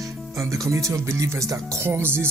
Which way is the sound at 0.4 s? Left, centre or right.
Right.